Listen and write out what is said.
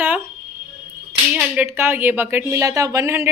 300 का ये बकेट मिला था। 100।